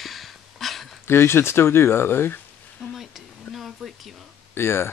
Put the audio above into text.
Yeah, you should still do that though. I might do. No, I've woke you up. Yeah.